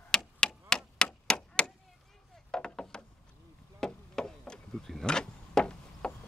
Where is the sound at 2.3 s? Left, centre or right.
Centre.